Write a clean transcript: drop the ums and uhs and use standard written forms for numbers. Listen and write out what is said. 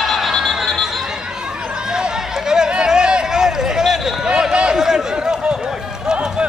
Saca verde, saca verde, saca verde, saca verde. Saca verde. Rojo, rojo.